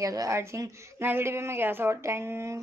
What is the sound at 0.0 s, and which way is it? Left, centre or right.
Speech, right.